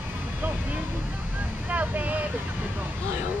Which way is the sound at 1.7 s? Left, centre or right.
Right.